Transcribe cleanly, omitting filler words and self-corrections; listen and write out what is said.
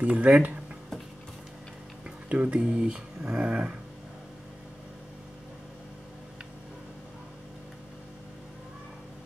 The red to the